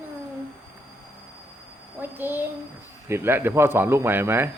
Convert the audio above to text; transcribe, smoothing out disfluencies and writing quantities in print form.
ว่าจริง ผิดแล้ว เดี๋ยวพ่อสอนลูกใหม่ไหม